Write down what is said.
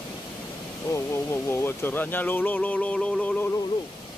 Oh, wow, jorannya lo.